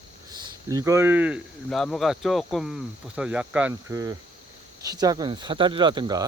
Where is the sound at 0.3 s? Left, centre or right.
Centre.